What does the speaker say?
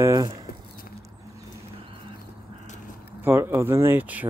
Part of the nature.